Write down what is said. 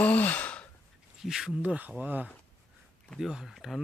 কি সুন্দর হাওয়া, যদিও ঠান্ডা।